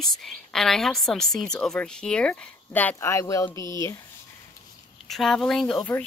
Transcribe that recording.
And I have some seeds over here that I will be traveling over.